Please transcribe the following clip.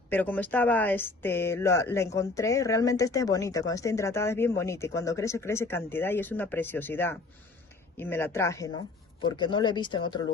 Pero como estaba, la encontré, realmente esta es bonita. Cuando está hidratada es bien bonita y cuando crece, crece cantidad y es una preciosidad. Y me la traje, ¿no? Porque no la he visto en otro lugar.